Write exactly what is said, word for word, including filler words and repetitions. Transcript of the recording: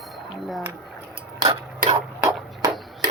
Vlog.